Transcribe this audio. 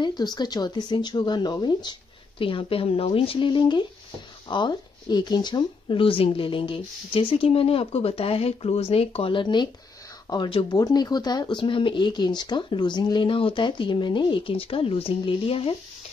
तो उसका 34 इंच होगा 9 इंच, तो यहाँ पे हम 9 इंच ले लेंगे और 1 इंच हम लूजिंग ले लेंगे। जैसे कि मैंने आपको बताया है, क्लोज नेक, कॉलर नेक और जो बोट नेक होता है उसमें हमें 1 इंच का लूजिंग लेना होता है। तो ये मैंने 1 इंच का लूजिंग ले लिया है।